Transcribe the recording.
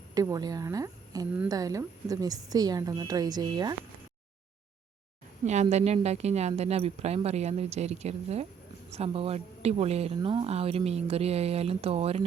അടിപൊളിയാണ്. എന്തായാലും ഇത് മിസ് ചെയ്യാണ്ടൊന്ന് ട്രൈ ചെയ്യുക. ഞാൻ തന്നെ ഉണ്ടാക്കി ഞാൻ തന്നെ അഭിപ്രായം പറയാമെന്ന് വിചാരിക്കരുത്. സംഭവം അടിപൊളിയായിരുന്നു. ആ ഒരു മീൻകറി ആയാലും തോരൻ.